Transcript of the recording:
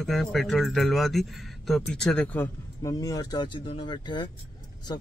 Petrol डलवा दी। तो पीछे देखो मम्मी और चाची दोनों बैठे हैं। सब।